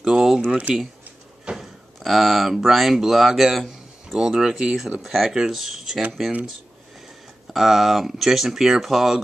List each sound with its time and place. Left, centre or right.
0.0 s a sound: centre
0.5 s speech: right
1.6 s speech: centre
7.5 s speech: centre